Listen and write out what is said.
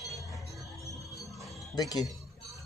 देखिए।